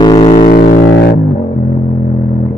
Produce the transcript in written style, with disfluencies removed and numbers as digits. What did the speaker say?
(no speech)